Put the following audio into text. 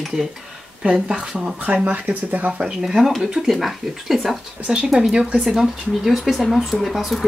Des Planète Parfum, Primark, etc. Enfin, j'en ai vraiment de toutes les marques, de toutes les sortes. Sachez que ma vidéo précédente est une vidéo spécialement sur les pinceaux que